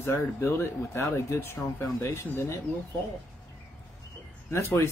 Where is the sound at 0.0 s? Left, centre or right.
Left.